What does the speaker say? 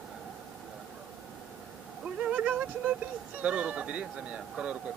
У меня нога начинает трясти. Вторую руку бери за меня. Второй рукой.